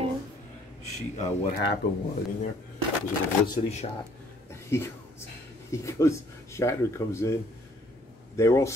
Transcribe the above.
What happened was in there was a publicity shot. And he goes, Shatner comes in. They were all.